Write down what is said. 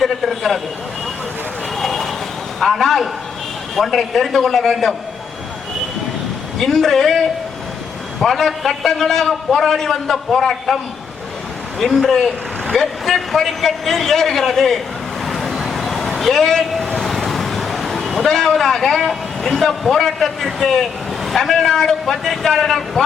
இருக்கிறது. ஆனால் ஒன்றை தெரிந்து கொள்ள வேண்டும். இன்று பல கட்டங்களாக போராடி வந்த போராட்டம் இன்று வெற்றி படிக்கட்டில் ஏறுகிறது. ஏன்? முதலாவதாக இந்த போராட்டத்திற்கு தமிழ்நாடு பத்திரிகையாளர்கள்.